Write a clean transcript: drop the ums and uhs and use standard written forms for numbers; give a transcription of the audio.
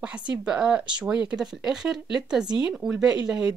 وهسيب بقى شوية كده في الآخر للتزيين، والباقي اللي.